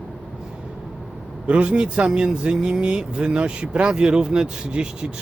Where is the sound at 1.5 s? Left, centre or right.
Right.